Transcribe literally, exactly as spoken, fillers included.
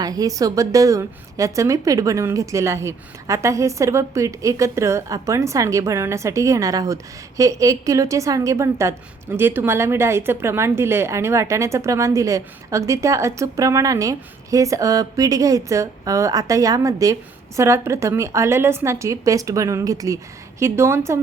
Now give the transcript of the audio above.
हे सोबत दळून याचं मी पीठ बनवून घेतलेलं आहे. आता हे सर्व पीठ एकत्र आपण सांडगे बनवण्यासाठी घेणार आहोत. हे एक किलोचे सांडगे बनतात. जे तुम्हाला मी डाळीचं प्रमाण दिलं आहे आणि वाटाण्याचं प्रमाण दिलं आहे, अगदी त्या अचूक प्रमाणाने हे पीठ घ्यायचं. आता यामध्ये सर्वात प्रथम मी आलं लसणाची पेस्ट बनवून घेतली. ही दोन चमचे.